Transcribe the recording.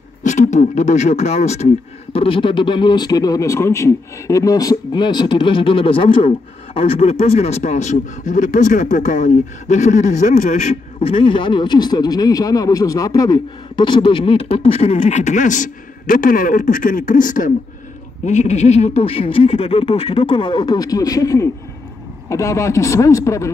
Vstupu do Božího království, protože ta doba milosti jednoho dne skončí. Jednoho dne se ty dveře do nebe zavřou a už bude pozdě na spásu, už bude pozdě na pokání. Ve chvíli, když zemřeš, už není žádný očistec, už není žádná možnost nápravy. Potřebuješ mít odpuštěný hříchy dnes, dokonale odpuštěný Kristem. Když Ježíš odpouští hříchy, tak je odpouští dokonale, odpouští je všechny a dává ti svoji spravedlnost.